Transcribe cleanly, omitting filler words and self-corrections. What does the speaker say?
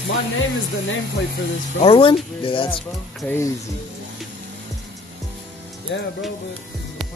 My name is the nameplate for this, bro. Arwin? Dude, that's crazy. Yeah, bro, but.